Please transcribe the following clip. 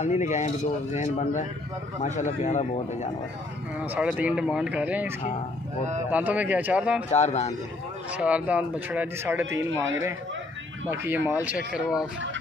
नहीं लेके आए हैं अभी, तो जहन बन रहा है। माशाल्लाह प्यारा बहुत है जानवर। हाँ, 3.5 डिमांड कर रहे हैं इसकी। हाँ, बहुत। दांतों में क्या, चार दांत? चार दांत। चार दांत बछड़ा जी, 3.5 मांग रहे हैं। बाकी ये माल चेक करो आप।